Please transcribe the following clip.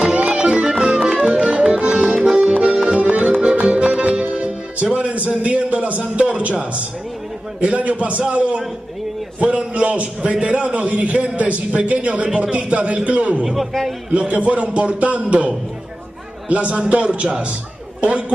Se van encendiendo las antorchas. El año pasado fueron los veteranos dirigentes y pequeños deportistas del club los que fueron portando las antorchas. Hoy.